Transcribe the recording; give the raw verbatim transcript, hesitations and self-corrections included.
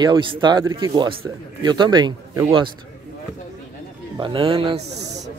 É o Stadre que gosta. Eu também, eu gosto. Bananas.